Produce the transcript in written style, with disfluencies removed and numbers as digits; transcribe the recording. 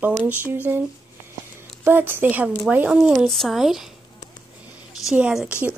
Bowling shoes in. But they have white on the inside. She has a cute